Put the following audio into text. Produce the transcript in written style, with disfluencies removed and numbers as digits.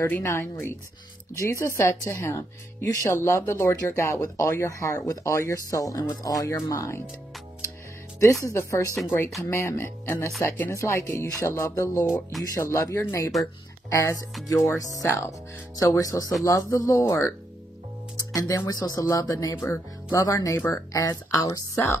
39 reads, Jesus said to him, "You shall love the Lord your God with all your heart, with all your soul, and with all your mind. This is the first and great commandment. And the second is like it. You shall love the Lord, you shall love your neighbor as yourself." So we're supposed to love the Lord, and then we're supposed to love the neighbor, love our neighbor as ourselves.